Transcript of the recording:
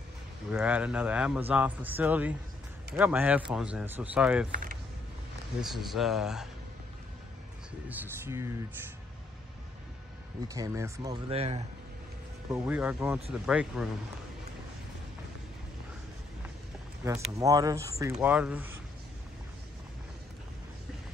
We're at another Amazon facility. I got my headphones in, so sorry if this is huge. We came in from over there, but we are going to the break room. Got some waters, free waters.